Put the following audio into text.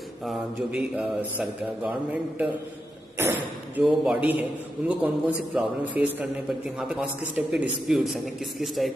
जो भी सरकार, गवर्नमेंट जो बॉडी है, उनको कौन कौन सी प्रॉब्लम फेस करनी पड़ती है, वहाँ पे किस किस टाइप के डिस्प्यूट्स हैं, किस किस टाइप।